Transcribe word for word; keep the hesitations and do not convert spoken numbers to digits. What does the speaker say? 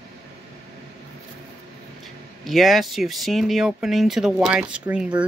Yes, you've seen the opening to the widescreen version.